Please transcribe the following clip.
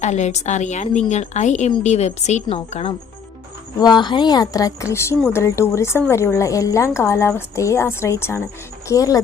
Alerts അറിയാൻ നിങ്ങൾ IMD website നോക്കണം. വാഹനയാത്ര, കൃഷി മുതൽ ടൂറിസം വരെയുള്ള എല്ലാം കാലാവസ്ഥയെ ആശ്രയിച്ചാണ്. കേരളത്തിൽ.